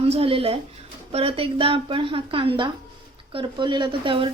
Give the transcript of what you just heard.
झालेला आहे. परत एकदा आपण हा कांदा करपवलेला तर त्यावर.